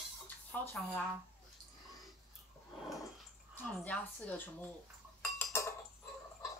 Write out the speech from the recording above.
超强啦！那我们家四个全部。